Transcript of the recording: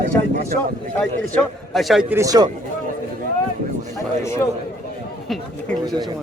3700, 3700, 3700।